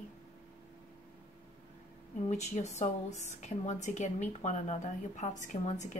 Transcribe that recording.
In which your souls can once again meet one another, your paths can once again.